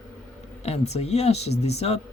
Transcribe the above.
NCE 60.